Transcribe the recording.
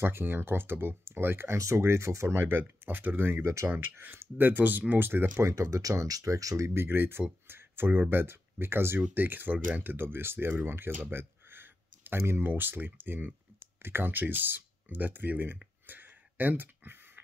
Fucking uncomfortable. Like, I'm so grateful for my bed after doing the challenge. That was mostly the point of the challenge, to actually be grateful for your bed, because you take it for granted, obviously. Everyone has a bed. I mean, mostly in the countries that we live in. And